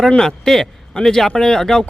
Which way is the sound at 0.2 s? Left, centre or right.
Centre.